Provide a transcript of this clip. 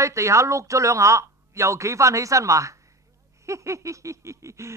喺地下碌咗兩下，又企翻起身話。